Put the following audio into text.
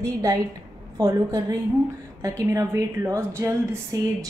Diet follow कर रही हूँ ताकि मेरा वेट लॉस जल्द से।